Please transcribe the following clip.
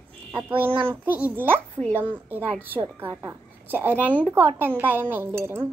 അപ്പോൾ ഇനി നമുക്ക് ഇതിൽ ഫുള്ളും ഇത് അടിച്ചു കൊടുക്കാം കേട്ടോ. രണ്ട് കോട്ട് എന്തായാലും വേണ്ടി വരും.